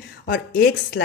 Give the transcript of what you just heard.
और एक।